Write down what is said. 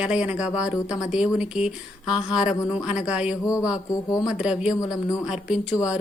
ఏలయనగా వారు తమ దేవునికి ఆహారమును అనగా యెహోవాకు హోమద్రవ్యములను అర్పించువారు.